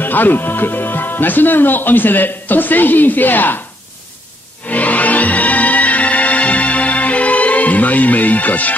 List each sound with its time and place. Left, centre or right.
0.0 s speech: left
4.6 s music: left